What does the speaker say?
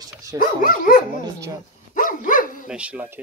Și să mănânce. Le și la.